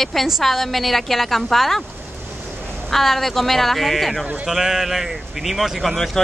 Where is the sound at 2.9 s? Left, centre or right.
Centre.